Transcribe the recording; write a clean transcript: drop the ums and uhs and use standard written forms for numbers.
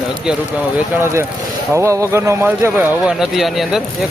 11 રૂપિયામાં વેચાણો છે. હવા વગરનો માલ છે ભાઈ, હવા નથી આની અંદર. એક.